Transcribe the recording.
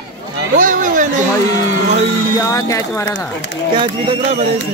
ओए ओए ओए नहीं भाई क्या कैच मारा था, कैच भी तगड़ा भरे।